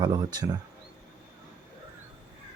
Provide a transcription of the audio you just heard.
ভালো হচ্ছে না।